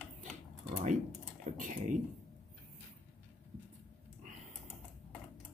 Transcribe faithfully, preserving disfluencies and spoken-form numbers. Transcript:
Right, okay.